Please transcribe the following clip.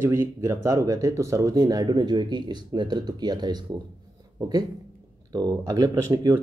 जब गिरफ्तार हो गए थे तो सरोजिनी नायडू ने जो है कि इस नेतृत्व किया था इसको। ओके, तो अगले प्रश्न की ओर।